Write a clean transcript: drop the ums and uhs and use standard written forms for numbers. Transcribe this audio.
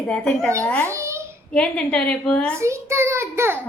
ఇదా తింటావా? ఏం తింటావు రేపు? స్వీట్.